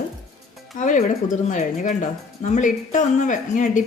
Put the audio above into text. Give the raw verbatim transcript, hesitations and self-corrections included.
അവരിവിടെ കുതിർന്ന് കഴിഞ്ഞ് കണ്ടോ, നമ്മൾ ഇട്ട ഒന്ന് ഇങ്ങനെ.